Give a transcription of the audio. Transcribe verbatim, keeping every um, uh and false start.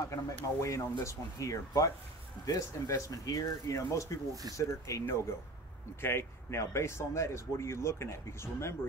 Not gonna make my way in on this one here, but this investment here, you know, most people will consider it a no-go. Okay, now based on that is what are you looking at? Because remember,